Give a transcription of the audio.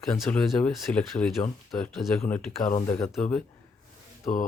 Cancel হয়ে যাবে। Select reason, তো একটা যে কোনো একটি কারণ দেখাতে হবে। তো।